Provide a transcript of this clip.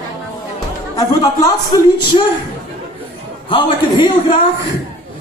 En voor dat laatste liedje haal ik er heel graag.